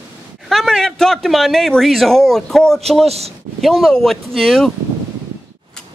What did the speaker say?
I'm gonna have to talk to my neighbor. He's a horticulturalist. He'll know what to do.